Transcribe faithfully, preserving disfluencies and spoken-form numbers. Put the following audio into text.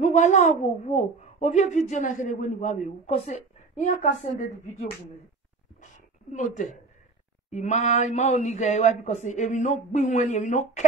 Wala wo wo obi video na kere we ni wa we cause iya ka send the video gun no te ima ima oni ga wa because emi no gbin won ni emi no.